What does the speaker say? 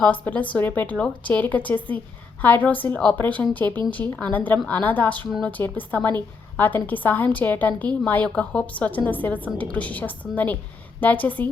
Hospital సూర్యాపేటలో చేరిక చేసి హైడ్రోసిల్ ఆపరేషన్ చేపించి అనంతరం అనాథ ఆశ్రమంలో చేర్పిస్తామని, అతనికి సహాయం చేయటానికి మా యొక్క హోప్ స్వచ్ఛంద సేవ సమితి కృషి చేస్తుందని, దయచేసి.